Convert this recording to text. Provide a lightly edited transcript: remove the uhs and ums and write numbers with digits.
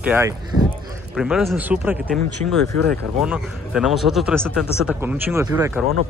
Que hay. Primero es el Supra, que tiene un chingo de fibra de carbono. Tenemos otro 370Z con un chingo de fibra de carbono.